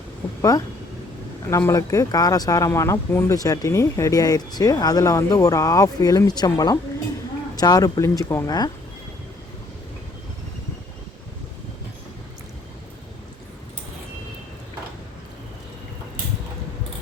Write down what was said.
இப்போ நம்மளுக்கு காரசாரமான பூண்டு சட்னி ரெடி ஆயிடுச்சு. அதில் வந்து ஒரு ஆஃப் எலுமிச்சம்பழம் சாறு பிழிஞ்சுக்கோங்க.